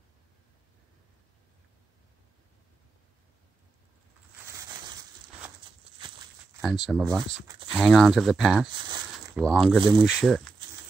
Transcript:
And some of us hang on to the past longer than we should.